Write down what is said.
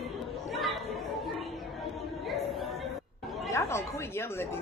Y'all gonna quit yelling at these.